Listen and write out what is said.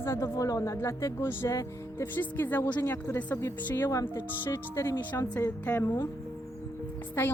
Zadowolona, dlatego że te wszystkie założenia, które sobie przyjęłam te 3-4 miesiące temu, stają